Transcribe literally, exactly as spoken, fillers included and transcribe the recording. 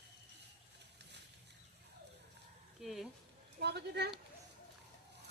কে? কবে কেটে?